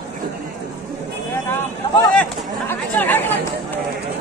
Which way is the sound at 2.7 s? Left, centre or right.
Centre.